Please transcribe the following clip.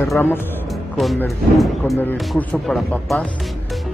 Cerramos con el curso para papás.